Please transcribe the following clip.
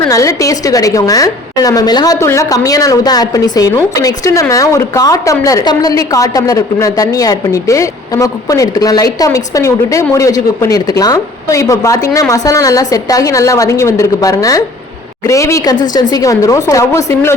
நல்ல டேஸ்ட் கிடைக்குங்க. நம்ம மிளகாத்தூள்லாம் கம்மியான அளவு தான் ஆட் பண்ணி செய்யணும். நெக்ஸ்ட் நம்ம ஒரு டம்ளர்லேயே கா டம்ளர் இருக்கும்ல, தண்ணி ஆட் பண்ணிட்டு நம்ம குக் பண்ணி எடுத்துக்கலாம். லைட்டாக மிக்ஸ் பண்ணி விட்டுட்டு மூடி வச்சு குக் பண்ணி எடுத்துக்கலாம். ஸோ இப்போ பார்த்தீங்கன்னா மசாலா நல்லா செட் ஆகி நல்லா வதங்கி வந்திருக்கு பாருங்க. கிரேவி கன்சிஸ்டன்சிக்கு வந்துடும். ஸோ ஸ்டவ் சிம்ல.